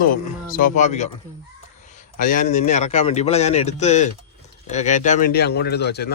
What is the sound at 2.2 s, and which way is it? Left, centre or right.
A man's voice, left.